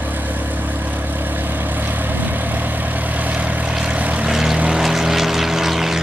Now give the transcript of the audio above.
(no speech)